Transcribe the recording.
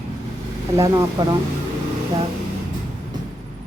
എല്ലാം നോക്കണം. ഇതാ.